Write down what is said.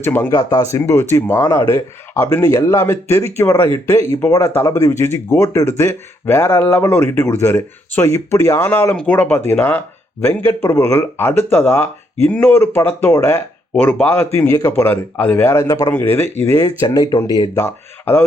மங்காத்தா, சிம்பு வச்சு மாநாடு அப்படின்னு எல்லாமே தெருக்கி வர்ற ஹிட்டு. இப்போ கூட தளபதி வச்சு வச்சு கோட் எடுத்து வேற லெவலில் ஒரு ஹிட்டு கொடுத்தாரு. ஸோ இப்படி ஆனாலும் கூட பார்த்தீங்கன்னா வெங்கட் பிரபு அவர்கள் அடுத்ததாக இன்னொரு படத்தோட ஒரு பாகத்தையும் இயக்க போகிறாரு. அது வேற எந்த படமும் கிடையாது, இதே சென்னை 28 தான். அதாவது.